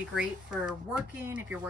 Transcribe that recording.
Great for working if you're working.